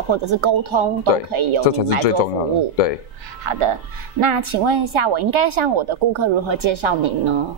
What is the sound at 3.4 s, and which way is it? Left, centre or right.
Speech, right.